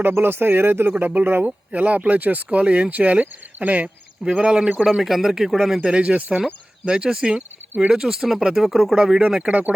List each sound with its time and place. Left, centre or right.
0.0 s speech: right
1.5 s speech: right
5.0 s speech: centre
5.8 s speech: right
6.8 s speech: centre
9.5 s speech: right